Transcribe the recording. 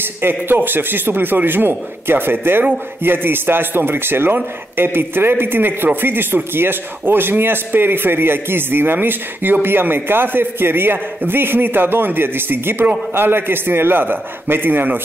Εκτόξευσης του πληθωρισμού και αφετέρου γιατί η στάση των Βρυξελλών επιτρέπει την εκτροφή της Τουρκίας ως μιας περιφερειακής δύναμης, η οποία με κάθε ευκαιρία δείχνει τα δόντια της στην Κύπρο αλλά και στην Ελλάδα, με την ανοχή.